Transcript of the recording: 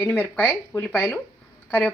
ఎండుమిరపకాయ, ఉల్లిపాయలు, కరివేపాకు.